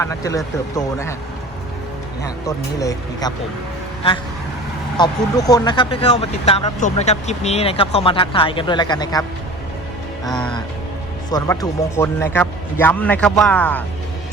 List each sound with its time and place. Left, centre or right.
0.0 s speech: centre
2.2 s speech: centre
4.9 s speech: centre
10.2 s a man's voice: centre
11.3 s a man's voice: centre